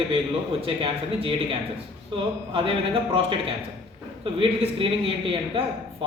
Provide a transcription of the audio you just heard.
పేగులో వచ్చే క్యాన్సర్ని GIT cancers. So అదేవిధంగా prostate cancer. So వీటికి స్క్రీనింగ్ ఏంటి అంటే.